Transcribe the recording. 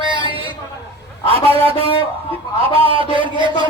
आबा यादव, आबा दोन.